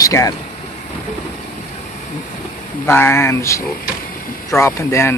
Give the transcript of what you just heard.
It's got vines dropping down.